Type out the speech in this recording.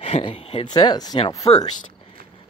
It says, you know, first.